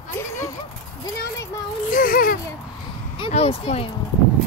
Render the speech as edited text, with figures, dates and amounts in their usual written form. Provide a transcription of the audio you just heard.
Then I'll make my own YouTube video. I was playing.